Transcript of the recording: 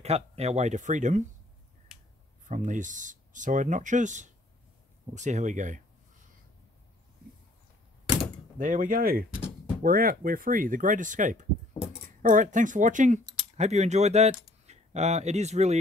Cut our way to freedom from these side notches. We'll see how we go. There we go. We're out, we're free, the great escape. All right, thanks for watching. Hope you enjoyed that. It is really